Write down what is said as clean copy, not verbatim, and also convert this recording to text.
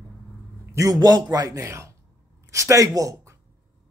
You woke right now. Stay woke.